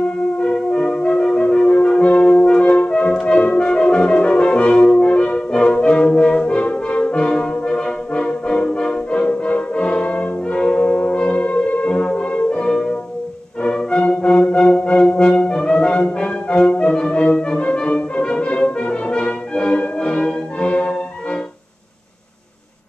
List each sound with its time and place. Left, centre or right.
0.4 s brass instrument: centre
13.6 s music: left